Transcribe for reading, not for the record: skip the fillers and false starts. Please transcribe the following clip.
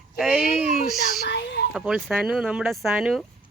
അപ്പോൾ സനു, നമ്മുടെ സനു.